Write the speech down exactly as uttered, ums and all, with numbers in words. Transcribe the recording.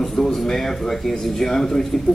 Uns doze metros a quinze de diâmetro e por